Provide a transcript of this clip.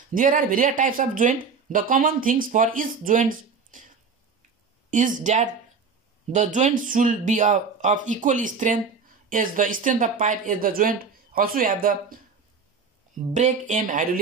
There are various types of joint. The common things for each joint is that the joint should be of equal strength as the strength of pipe, as the joint also have the break M hydraulic.